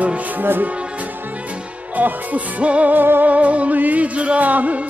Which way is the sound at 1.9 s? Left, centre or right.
Right.